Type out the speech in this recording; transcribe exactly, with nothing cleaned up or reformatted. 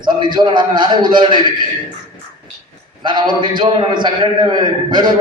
Sir, ನಿಜವಾಗ್ಲೂ ನಾನು ನಾನೇ ಉದಾಹರಣೆ ಇದಕ್ಕೆ. ನಾನು ಅವತ್ತು ನಿಜವಾಗ್ಲೂ ನನ್ನ ಸಂಘಟನೆ ಬೇಡ.